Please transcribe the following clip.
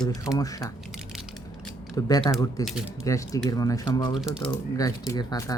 সমস্যা, তো ব্যথা করতেছে গ্যাস্ট্রিকের মনে হয় সম্ভবত। তো গ্যাস্ট্রিকের পাতা।